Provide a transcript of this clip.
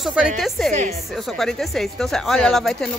Sou 46, eu sou 46. Então, olha, ela vai ter no